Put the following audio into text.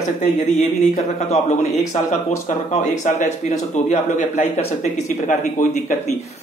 सकते हैं। यदि ये भी नहीं कर रखा तो आप लोगों ने 1 साल का कोर्स कर रखा हो, 1 साल का एक्सपीरियंस हो तो भी आप लोग अप्लाई कर सकते हैं, किसी प्रकार की कोई दिक्कत नहीं।